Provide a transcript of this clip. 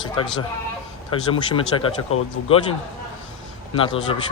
Także musimy czekać około 2 godzin na to, żebyśmy